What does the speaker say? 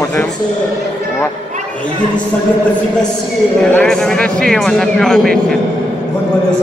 Вот. Елизавета Федосеева. Елизавета Федосеева на первом месте.